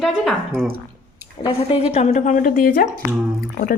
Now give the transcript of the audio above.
আছে না, এটার সাথে এই যে টমেটো ফমেটো দিয়ে যা, ওটা।